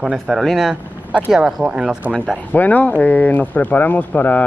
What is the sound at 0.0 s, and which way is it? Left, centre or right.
Speech, centre.